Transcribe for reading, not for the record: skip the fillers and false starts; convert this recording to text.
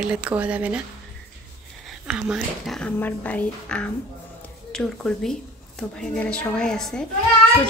কোয়া যাবে না। আমার বাড়ির আম চোর করবি। তো বাড়িতে সবাই আছে।